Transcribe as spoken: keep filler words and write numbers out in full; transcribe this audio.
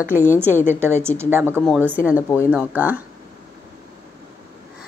Clean ചെയ്തിട്ട് വെച്ചിട്ടുണ്ട്. നമുക്ക് മോളൂസിനൊന്ന് പോയി നോക്കാം.